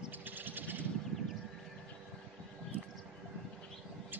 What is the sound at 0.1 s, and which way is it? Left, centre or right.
Vehicle, right.